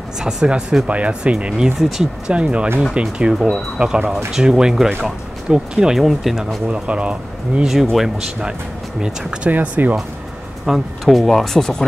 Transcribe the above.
さすがスーパー安いね。水ちっちゃいのが 2.95 だから15円ぐらいか。で、大きいのは 4.75 だから25円もしない。めちゃくちゃ安いわ。あとは、そうそう、これ。